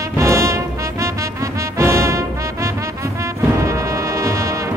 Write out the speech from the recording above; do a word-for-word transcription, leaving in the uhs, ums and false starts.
(no speech)